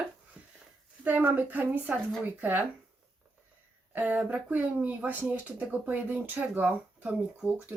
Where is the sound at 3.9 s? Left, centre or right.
Right.